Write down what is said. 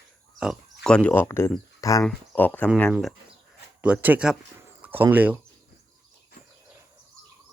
ก่อนจะออกเดินทางออกทำงานก็ ตรวจเช็คครับ ของเหลว